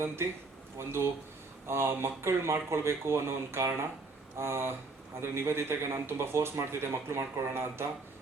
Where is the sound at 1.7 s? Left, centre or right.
Right.